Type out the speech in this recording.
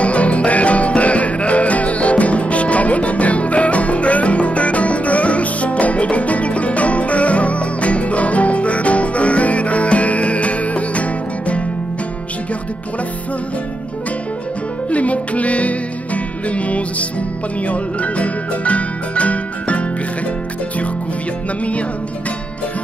J'ai gardé pour la fin les mots-clés, les mots espagnols, grecs, turcs ou vietnamiens.